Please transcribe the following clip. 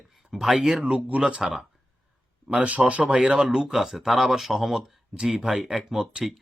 ভাইয়ের লোকগুলো ছাড়া, মানে স্ব স্ব ভাইয়ের আবার লোক আছে, তারা আবার সহমত, জি ভাই একমত ঠিক।